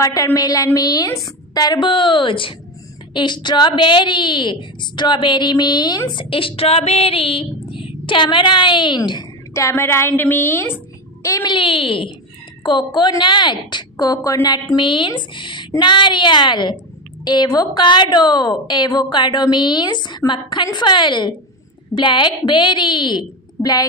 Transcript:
Watermelon means तरबूज। Strawberry, strawberry means strawberry. Tamarind, tamarind means imli. Coconut, coconut means नारियल। Avocado, avocado means मक्खन फल। Blackberry, black.